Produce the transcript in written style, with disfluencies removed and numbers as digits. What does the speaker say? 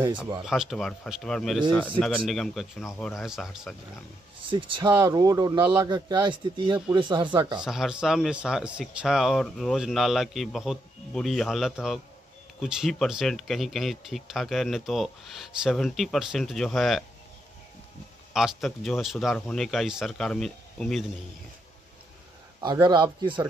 इस बार? फर्स्ट बार मेरे नगर निगम का चुनाव हो रहा है सहरसा जिला में। शिक्षा, रोड और नाला का क्या स्थिति है पूरे सहरसा का? सहरसा में शिक्षा और रोज नाला की बहुत बुरी हालत है। कुछ ही परसेंट कहीं कहीं ठीक ठाक है, नहीं तो 70% जो है आज तक जो है सुधार होने का इस सरकार में उम्मीद नहीं है। अगर आपकी सरकार।